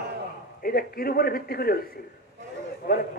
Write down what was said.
এটা কির উপরে ভিত্তি করে হয়েছে? মানে।